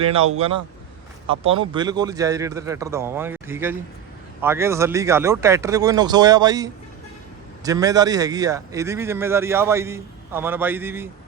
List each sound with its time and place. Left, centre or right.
0.0 s a man's voice: centre